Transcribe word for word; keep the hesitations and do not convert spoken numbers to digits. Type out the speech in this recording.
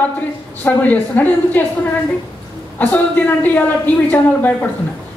రాత్రి స్ట్రగుల్ చేస్తున్నాడు. ఎందుకు చేస్తున్నాడండి? అసదుద్దీన్ అంటే ఇలా టీవీ ఛానల్ భయపడుతున్నాడు.